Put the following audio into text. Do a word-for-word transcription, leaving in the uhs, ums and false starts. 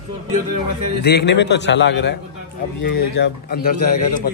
देखने में तो अच्छा लग रहा है, अब ये जब अंदर जाएगा तो।